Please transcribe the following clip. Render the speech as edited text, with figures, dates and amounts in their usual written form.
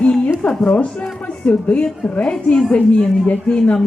І запрошуємо сюди третій загін, який нам.